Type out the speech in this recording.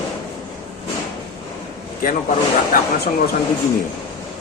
কেন? কারণ রাতে আপনার সঙ্গে অশান্তি কি নিয়ে?